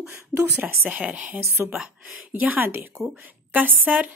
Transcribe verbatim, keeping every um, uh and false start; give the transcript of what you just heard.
दूसरा सहर है सुबह। यहाँ देखो, कसर।